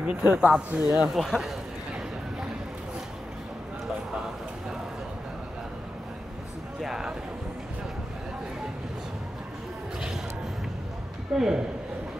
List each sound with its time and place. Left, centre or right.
0.0 s speech: right
0.8 s speech: centre
6.8 s a sound: centre
11.3 s speech: centre